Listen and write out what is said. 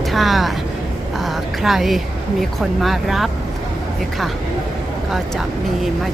ถ้า ใครมีคนมารับ นี่ค่ะ ก็จะมีมา